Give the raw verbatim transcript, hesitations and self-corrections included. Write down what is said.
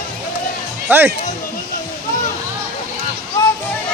Ay!